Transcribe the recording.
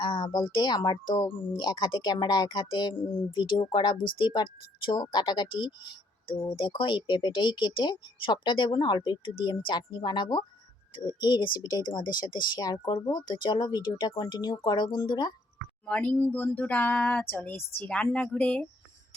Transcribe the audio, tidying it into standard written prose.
বলতে আমার তো এক হাতে ক্যামেরা এক হাতে ভিডিও করা, বুঝতেই পারছো কাটাকাটি। তো দেখো এই পেঁপেটাই কেটে সবটা দেবো না, অল্প একটু দিয়ে আমি চাটনি বানাবো। তো এই রেসিপিটাই তোমাদের সাথে শেয়ার করব। তো চলো ভিডিওটা কন্টিনিউ করো বন্ধুরা। মর্নিং বন্ধুরা, চলে এসেছি রান্নাঘরে।